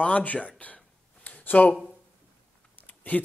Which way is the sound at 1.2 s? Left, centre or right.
Left.